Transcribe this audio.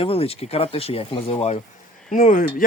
Невеличкі, каратиші я їх називаю. Ну, я